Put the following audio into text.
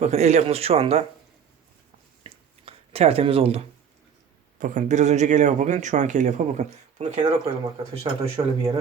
Bakın elyafımız şu anda tertemiz oldu. Bakın biraz önceki elyafa bakın, şu anki elyafa bakın. Bunu kenara koyalım arkadaşlar. Hatta şöyle bir yere.